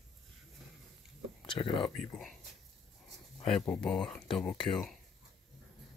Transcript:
Check it out, people. Hypo boa double kill.